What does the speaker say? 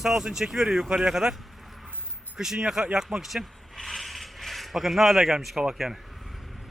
Sağ olsun çekiveriyor yukarıya kadar. Kışın yakmak için. Bakın ne hale gelmiş kavak yani.